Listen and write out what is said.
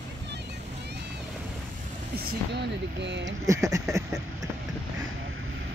She's doing it again.